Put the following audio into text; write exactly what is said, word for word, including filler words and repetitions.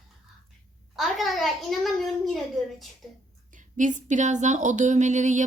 Arkadaşlar, inanamıyorum, yine dövme çıktı. Biz birazdan o dövmeleri.